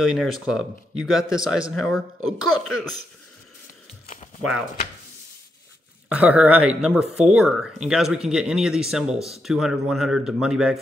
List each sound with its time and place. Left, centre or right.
0.0 s speech: centre
2.2 s a woman's voice: right
4.4 s speech: centre
6.0 s speech: centre